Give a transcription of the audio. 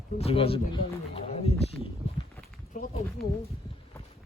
들어가지 마. 아니지. 들어갔다 오지 뭐.